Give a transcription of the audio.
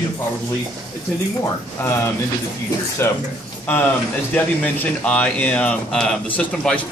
Probably attending more into the future. So, as Debbie mentioned, I am the System Vice